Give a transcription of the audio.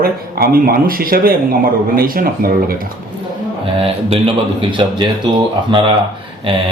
আমি মানুষ হিসাবে এবং আমার অর্গানাইজেশন আপনার লগে থাকবো। ধন্যবাদ উকিল সাহেব। যেহেতু আপনারা